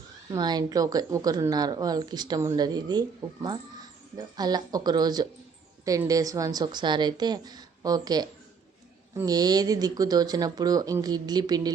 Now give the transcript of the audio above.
మా ఇంట్లో ఒకరున్నారు, వాళ్ళకి ఇష్టం ఉండదు ఇది ఉప్మా. అలా ఒకరోజు 10 డేస్ వన్స్ ఒకసారి అయితే ఓకే. ఏది దిక్కు తోచినప్పుడు ఇంక ఇడ్లీ పిండి.